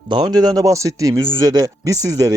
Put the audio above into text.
Daha önceden de bahsettiğimiz üzere biz sizlere